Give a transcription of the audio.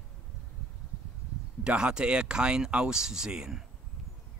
Da hatte er kein Aussehen.